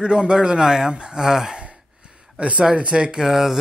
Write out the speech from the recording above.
You're doing better than I am. I decided to take